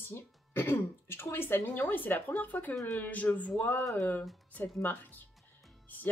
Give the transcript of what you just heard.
Je trouvais ça mignon et c'est la première fois que je vois cette marque.